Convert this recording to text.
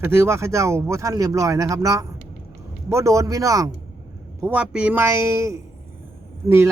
ก็ถือว่าเขาเจ้าบ่ทันเรียบร้อยนะครับเนาะ บ่โดนพี่น้อง ผมว่าปีใหม่ นี่